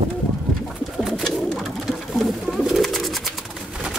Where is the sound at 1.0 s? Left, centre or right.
Centre.